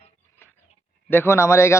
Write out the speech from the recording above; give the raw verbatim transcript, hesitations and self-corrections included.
দেখুন আমার এই গাছ।